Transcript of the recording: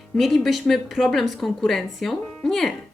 Mielibyśmy problem z konkurencją? Nie.